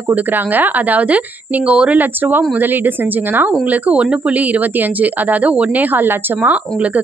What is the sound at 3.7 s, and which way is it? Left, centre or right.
Speech, centre.